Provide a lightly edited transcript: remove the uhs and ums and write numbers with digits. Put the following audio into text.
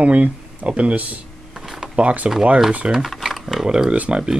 When we open this box of wires here, or whatever this might be.